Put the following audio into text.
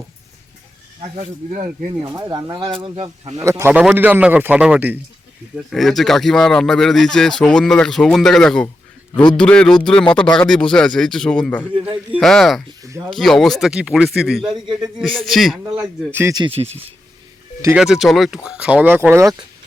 আচ্ছা, আচ্ছা, ভিতরে খেয়ে নি। আমার রান্নাঘর এখন সব ঠান্ডা। আরে ফাটাফাটি রান্না কর, ফাটাফাটি। এই হচ্ছে কাকিমা রান্না বেড়ে দিয়েছে। শোভনদা দেখো, শোভনদাকে দেখো, রোদ্দুরে রোদ্দুরে মাথা ঢাকা দিয়ে বসে আছে। এই হচ্ছে শোভনদা। হ্যাঁ, কি অবস্থা, কি পরিস্থিতি, ইস, ছি ছি ছি ছি ছি ছি। ঠিক আছে, চলো একটু খাওয়া দাওয়া করা যাক।